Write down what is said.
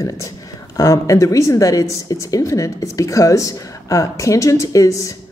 And the reason that it's infinite is because tangent is